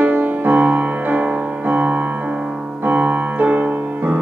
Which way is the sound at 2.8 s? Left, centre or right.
Right.